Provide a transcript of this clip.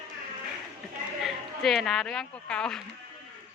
เจหนาเรื่องกว่าเก่า